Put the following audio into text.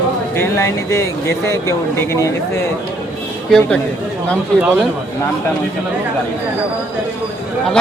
Train লাইনে যে গেছে, কেউ ডেকে নিয়ে গেছে। কেউটাকে নাম কি বলেন? নামটা আমি জানি না।